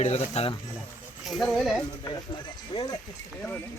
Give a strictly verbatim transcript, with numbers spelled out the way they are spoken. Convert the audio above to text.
వీడియోలో.